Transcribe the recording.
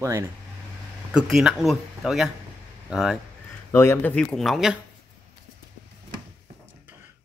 Con này này cực kỳ nặng luôn các bác nhá. Đấy. Rồi em sẽ view cục nóng nhá.